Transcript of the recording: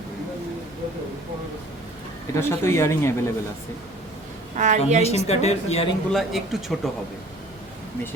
এটার সাথে earring available আছে। আর মেশিন কাটের ইয়ারিংগুলো একটু ছোট হবে। মেশিন।